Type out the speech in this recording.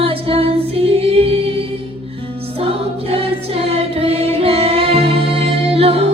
ကြံစီဆုံးဖြတ်ချက်တွေလည်းလုံး။